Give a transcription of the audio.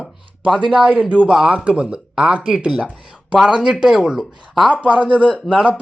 10,000 രൂപ ആക്കുമെന്ന്. ആക്കിയിട്ടില്ല, പറഞ്ഞിട്ടേ ഉള്ളൂ. ആ പറഞ്ഞത്.